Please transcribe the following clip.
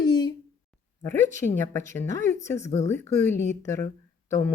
Речення починаються з великої літери, тому